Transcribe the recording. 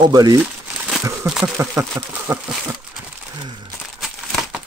Emballé.